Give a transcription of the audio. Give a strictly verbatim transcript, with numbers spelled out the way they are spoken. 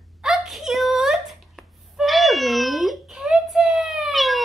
A cute furry kitten!